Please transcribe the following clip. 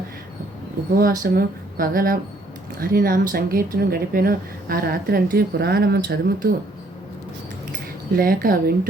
ఉపవాసము పగల హరినామ సంకీర్తన గడిపెను. ఆ రాత్రంతయు పురాణము చదువుతూ లేక వింటూ.